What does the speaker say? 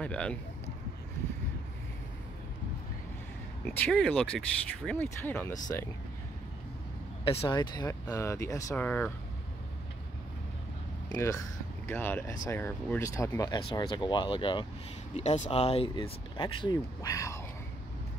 My bad. Interior looks extremely tight on this thing. SI, the SR, ugh, God, SIR, we were just talking about SRs like a while ago. The SI is actually, wow.